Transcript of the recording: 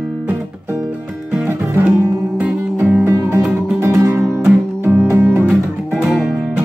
Ooh, in the world.